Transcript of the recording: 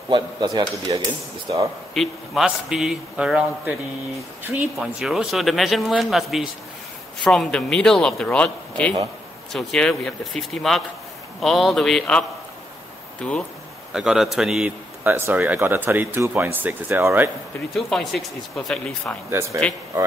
What does it have to be again, Mr. R? It must be around 33.0. So the measurement must be from the middle of the rod, okay? So here we have the 50 mark all the way up to... I got a 32.6. Is that all right? 32.6 is perfectly fine. That's fair. Okay? All right.